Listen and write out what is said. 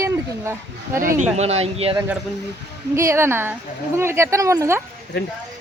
இருந்துக்குங்களா? வருவீங்களா? அதிகமாக நான் இங்கேயே தான் கிடப்பேன். இங்கேயே தானா? இவங்களுக்கு எத்தனை பொண்ணுங்க? ரெண்டு.